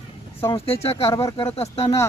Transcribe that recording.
संस्थेचा कारभार करत असताना.